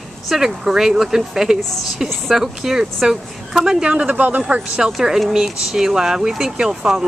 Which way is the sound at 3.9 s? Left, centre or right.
Right.